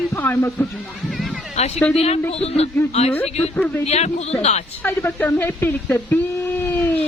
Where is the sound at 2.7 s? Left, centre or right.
Left.